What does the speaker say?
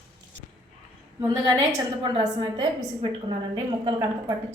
ముందుగానే చింతపండు రసం అయితే పిసికి పెట్టుకున్నానండి. ముక్కలు కనుక పట్టి.